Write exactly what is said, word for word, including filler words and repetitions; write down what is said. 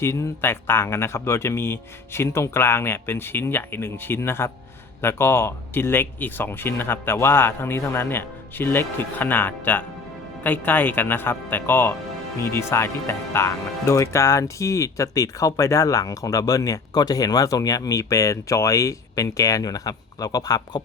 ชิ้นแตกต่างกันนะครับ โดยจะมีชิ้นตรงกลางเนี่ยเป็นชิ้นใหญ่ หนึ่ง ชิ้นนะครับ แล้วก็ชิ้นเล็กอีก สอง ชิ้นนะครับ แต่ว่าทั้งนี้ทั้งนั้นเนี่ยชิ้นเล็กถึงขนาดจะ ใกล้ๆกันนะครับ แต่ก็มีดีไซน์ที่แตกต่างนะโดยการที่จะติดเข้าไปด้านหลังของ Double เนี่ย ก็จะเห็นว่าตรงนี้มีเป็นจอยเป็นแกนอยู่นะครับ เราก็พับเข้า